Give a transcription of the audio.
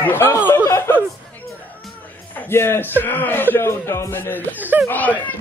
Oh. Yes, show dominance.